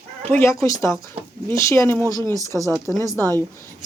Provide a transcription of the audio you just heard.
То якось так. Більше я не можу ні сказати, не знаю.